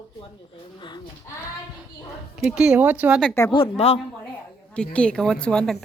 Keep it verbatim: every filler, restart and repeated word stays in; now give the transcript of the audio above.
กิกกี้โฮดสวนตั้งแต่พุ่นบ่ กิกกี้ก็โฮดสวนตั้ง